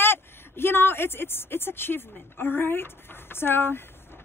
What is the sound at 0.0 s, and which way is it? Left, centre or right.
A woman's voice, left.